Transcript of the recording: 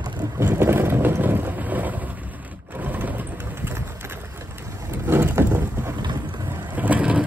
(no speech)